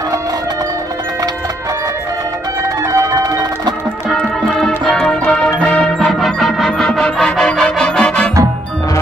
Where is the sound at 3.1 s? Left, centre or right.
Right.